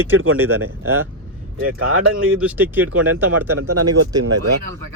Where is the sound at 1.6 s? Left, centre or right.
Right.